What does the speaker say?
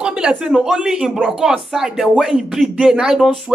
Come be like say no only in Brokos side dem where im prick dey na I don swear.